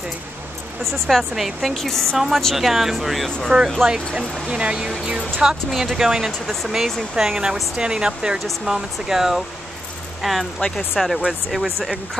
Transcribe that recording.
This is fascinating. Thank you so much again for like, and you know, you talked me into going into this amazing thing, and I was standing up there just moments ago, and like I said, it was incredible.